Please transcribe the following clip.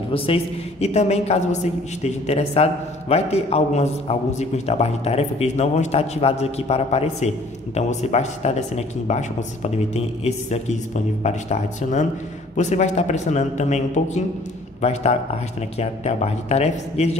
Vocês. E também, caso você esteja interessado, vai ter alguns ícones da barra de tarefa que eles não vão estar ativados aqui para aparecer. Então você basta estar descendo aqui embaixo, como vocês podem ver, tem esses aqui disponíveis para estar adicionando. Você vai estar pressionando também um pouquinho, vai estar arrastando aqui até a barra de tarefas e eles